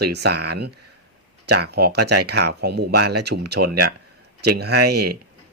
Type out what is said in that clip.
สื่อสาร จากหอกระจายข่าวของหมู่บ้านและชุมชนเนี่ยจึงให้